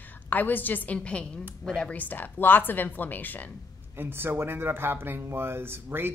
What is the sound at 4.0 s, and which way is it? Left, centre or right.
Speech, right.